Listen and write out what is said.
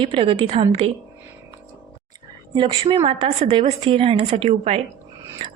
प्रगती थांबते. लक्ष्मी माता सदैव स्थिर राहण्यासाठी उपाय.